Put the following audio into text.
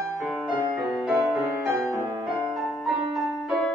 (no speech)